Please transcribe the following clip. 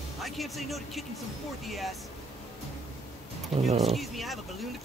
I can't say no to kicking some fourthy ass. Oh no. Excuse me, I have a balloon to